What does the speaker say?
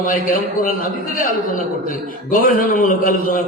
কেরাম কোরআন হাদিসের আলোচনা করতেন, গবেষণামূলক আলোচনা।